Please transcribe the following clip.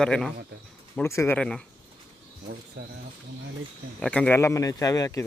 ಮುಳುಗ್ಸಿದಾರೇನೋ? ಯಾಕಂದ್ರೆ ಎಲ್ಲ ಮನೆ ಚಾವಿ ಹಾಕಿದ್ರು.